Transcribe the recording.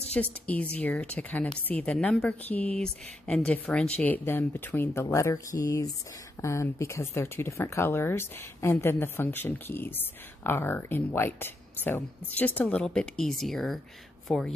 It's just easier to kind of see the number keys and differentiate them between the letter keys because they're two different colors, and then the function keys are in white. So it's just a little bit easier for you.